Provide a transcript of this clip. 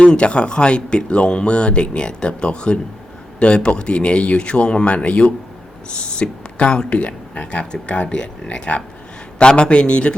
ซึ่งจะค่อยๆปิดลงเมื่อเด็กเนี่ยเติบโตขึ้น โดยปกติเนี่ยอยู่ช่วงประมาณอายุ 19 เดือนนะครับ 19 เดือนนะครับ ตามประเพณีลึก